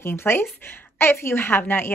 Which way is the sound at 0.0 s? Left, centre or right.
Left.